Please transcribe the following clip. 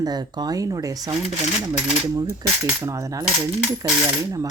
அந்த காயினுடைய சவுண்டு வந்து நம்ம வீடு முழுக்க கேட்கணும். அதனால் ரெண்டு கையாலையும் நம்ம.